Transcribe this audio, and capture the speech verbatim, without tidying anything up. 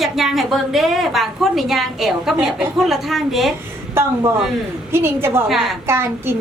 อยากย่างให้เบิ่งเด้ บางคนนี่ย่างแอวกับเนี่ยไปคนละทางเด้ ต้องบอก อืม พี่นิ้งจะบอกค่ะ ว่าการกิน